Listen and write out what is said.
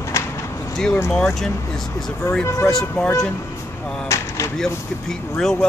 The dealer margin is a very impressive margin. We'll be able to compete real well.